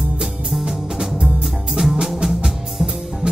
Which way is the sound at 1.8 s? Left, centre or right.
Right.